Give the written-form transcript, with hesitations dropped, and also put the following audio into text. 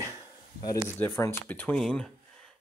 That is the difference between